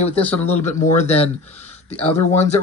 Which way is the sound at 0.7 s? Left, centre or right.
Left.